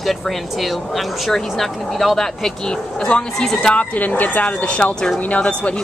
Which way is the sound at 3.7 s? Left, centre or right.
Left.